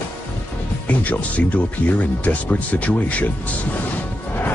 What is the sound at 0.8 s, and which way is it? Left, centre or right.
Speech, left.